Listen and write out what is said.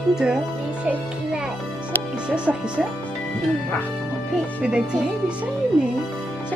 Goed hè? Die zijn klein. Zachtjes hè, zachtjes hè. Je denkt, hé, wie zijn jullie?